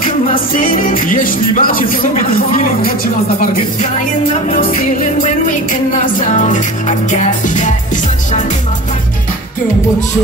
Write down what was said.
Jeśli macie w sobie ten feeling, chodźcie nas na parkiet. Flying up no ceiling when we in our zone. I got that sunshine in my pocket. Girl, what's your